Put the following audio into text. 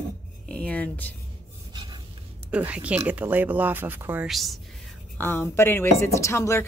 And ooh, I can't get the label off, of course. But anyways, it's a tumbler.